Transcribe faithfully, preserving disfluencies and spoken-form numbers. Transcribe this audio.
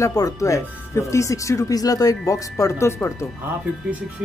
पडतोय. Yes, fifty sixty रुपीजला तो एक बॉक्स पडतोच पडतो. हा, फिफ्टी सिक्स्टी.